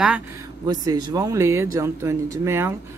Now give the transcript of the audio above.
Vocês vão ler, de Antônio de Mello.